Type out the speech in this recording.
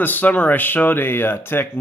This summer I showed a technique.